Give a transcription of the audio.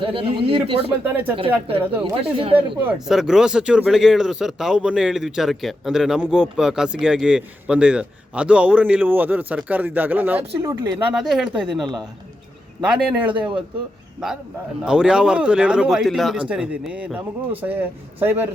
ಈ ರಿಪೋರ್ಟ್ ಮೇಲೆ ತಾನೇ ಚರ್ಚೆ ಆಗ್ತಾ ಇರೋದು. What is in the report? Sir, ಗೃಹ ಸಚಿವರು ಬೆಳಗ್ಗೆ ಹೇಳಿದ್ರು ಸರ್, ತಾವು ಮೊನ್ನೆ ಹೇಳಿದ ವಿಚಾರಕ್ಕೆ, ಅಂದ್ರೆ ನಮಗೂ ಖಾಸಗಿಯಾಗಿ ಬಂದಿದೆ, ಅದು ಅವರ ನಿಲುವು, ಅದು ಸರ್ಕಾರದಿದ್ದಾಗಲ್ಲ ನಾವು. ಅಬ್ಸಲ್ಯೂಟ್ಲಿ, ನಾನು ಅದೇ ಹೇಳ್ತಾ ಇದ್ದೀನಲ್ಲ. ನಾನೇನು ಹೇಳಿದೆ ಅವತ್ತು? ನಾನು ಅವ್ರು ಯಾವ ಅರ್ಥದಲ್ಲಿ ಹೇಳಿದ್ರು ಗೊತ್ತಿಲ್ಲ. ಮಿನಿಸ್ಟರ್ ಇದ್ದೀನಿ, ನಮಗೂ ಸೈಬರ್.